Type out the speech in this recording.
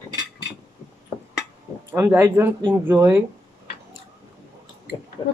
And I don't enjoy.